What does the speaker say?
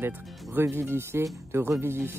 D'être revivifié, de revivifier.